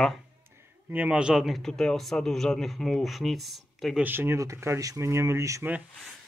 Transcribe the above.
Nie ma żadnych tutaj osadów, żadnych mułów, nic. Tego jeszcze nie dotykaliśmy, nie myliśmy.